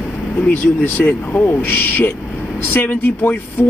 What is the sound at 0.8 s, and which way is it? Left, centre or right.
A man's voice, left.